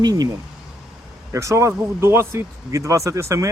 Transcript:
Мінімум. Якщо у вас був досвід від 27.